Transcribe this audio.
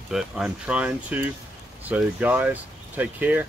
but I'm trying to. So guys, take care.